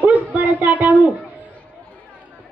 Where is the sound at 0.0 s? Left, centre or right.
Right.